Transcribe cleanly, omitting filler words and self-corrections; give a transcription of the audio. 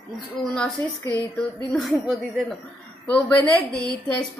O nosso inscrito, de novo vou dizer não, foi o Benedito e a esposa.